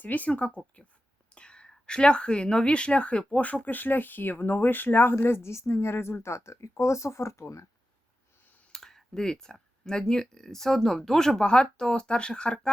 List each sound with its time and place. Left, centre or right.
0.0 s speech: left
5.2 s a woman's voice: left
8.7 s speech: centre